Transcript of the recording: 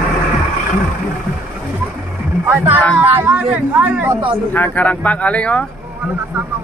Thang kharang pak aling o.